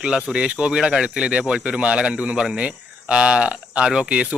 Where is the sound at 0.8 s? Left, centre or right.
Centre.